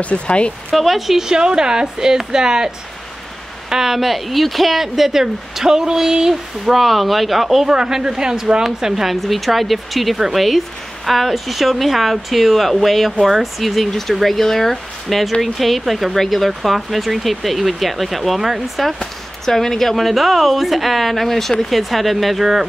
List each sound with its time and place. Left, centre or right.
0.0 s speech: left
0.7 s speech: centre
3.7 s speech: centre
6.7 s a woman's voice: centre
19.4 s a woman's voice: centre